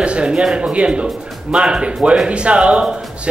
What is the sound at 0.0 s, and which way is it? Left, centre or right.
A man's voice, right.